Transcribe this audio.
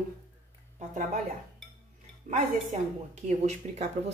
Para trabalhar. Mas esse angu aqui eu vou explicar para vocês.